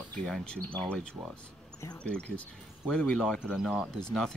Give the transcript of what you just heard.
The ancient knowledge was. Yeah. Because whether we like it or not, there's nothing.